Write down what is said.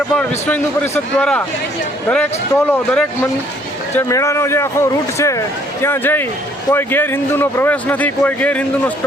પણ વિશ્વ હિન્દુ પરિષદ દ્વારા દરેક સ્ટોલો, દરેક જે મેળાનો જે આખો રૂટ છે ત્યાં જઈ કોઈ ગેર હિન્દુનો પ્રવેશ નથી, કોઈ ગેર હિન્દુનો.